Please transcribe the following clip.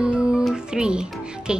3. Okay.